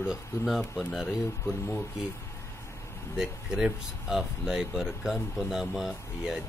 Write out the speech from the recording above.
جوړښتونه په نریو کولمو کې د Crypts of Lieberkühn په نامه یادیږي.